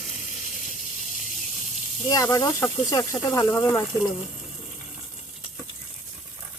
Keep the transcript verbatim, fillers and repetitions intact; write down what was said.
দিয়ে আবারও সব কিছু একসাথে ভালোভাবে মাখিয়ে নেব।